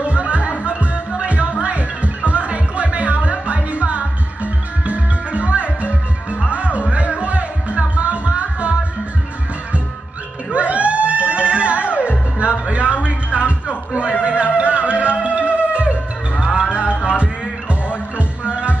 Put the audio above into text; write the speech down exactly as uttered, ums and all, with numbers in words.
มาให้เขามือก็ไม่ยอมให้เอามาให้กล้วยไม่เอาแล้วไปดีกว่า ไอ้กล้วย ไอ้กล้วยกลับมาเอามาก่อน ไอ้กล้วยไปไหนไปไหน ครับ พยายามวิ่งตามเจ้ากล้วยไปดักหน้าไว้ครับ มาแล้วตอนนี้โอ้จุกเลยครับ